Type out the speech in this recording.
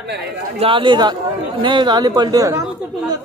झाली, नाही झाली, पलटी झाली.